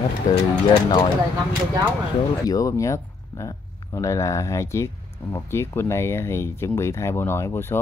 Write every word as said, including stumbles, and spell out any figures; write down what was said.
Từ trên nồi số lúc giữa bơm nhớt đó. Còn đây là hai chiếc, một chiếc bên đây thì chuẩn bị thay bộ nồi bộ số.